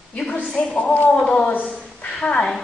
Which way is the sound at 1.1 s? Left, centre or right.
Centre.